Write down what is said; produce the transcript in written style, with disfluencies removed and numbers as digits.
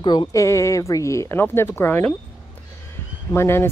Grew them every year, and I've never grown them. My nana